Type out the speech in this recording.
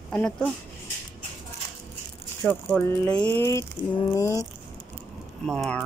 Ano to? Chocolate meat more.